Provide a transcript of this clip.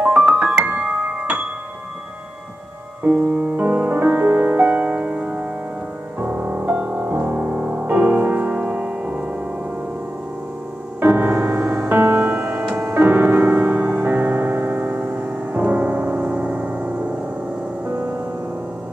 (no speech)